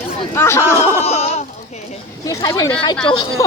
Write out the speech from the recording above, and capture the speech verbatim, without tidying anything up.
อ้าว โอเค นี่ค่ายเพลงหรือค่ายโจร